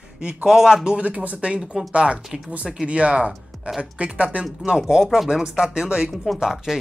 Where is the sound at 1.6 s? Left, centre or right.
Centre.